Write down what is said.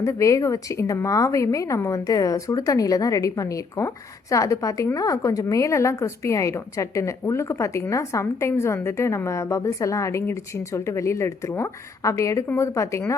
வந்து வேக வச்சு இந்த மாவையுமே நம்ம வந்து சுடு தண்ணியில் தான் ரெடி பண்ணியிருக்கோம். ஸோ அது பார்த்திங்கன்னா கொஞ்சம் மேலெல்லாம் கிறிஸ்பி ஆகிடும் சட்டுன்னு. உள்ளுக்கு பார்த்திங்கன்னா சம்டைம்ஸ் வந்துட்டு நம்ம பபிள்ஸ் எல்லாம் அடங்கிடுச்சின்னு சொல்லிட்டு வெளியில் எடுத்துருவோம். அப்படி எடுக்கும்போது பார்த்திங்கன்னா